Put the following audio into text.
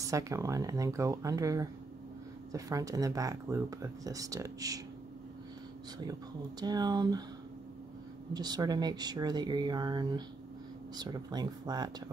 Second one, and then go under the front and the back loop of this stitch. So you'll pull down and just sort of make sure that your yarn is sort of laying flat.